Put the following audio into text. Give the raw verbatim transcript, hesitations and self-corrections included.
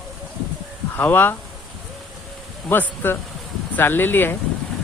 हवा मस्त चाललेली आहे.